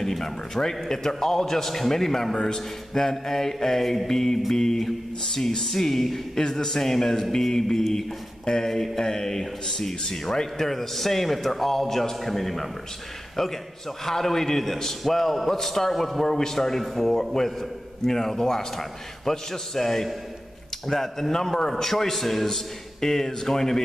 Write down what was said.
Members, right? If they're all just committee members, then A, A, B, B, C, C is the same as B, B, A, A, C, C, right? They're the same if they're all just committee members. Okay, so how do we do this? Well, let's start with where we started with, the last time. Let's just say that the number of choices is going to be